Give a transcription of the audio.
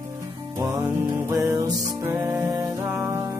One will spread our